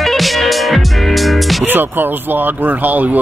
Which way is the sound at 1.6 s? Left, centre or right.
Right.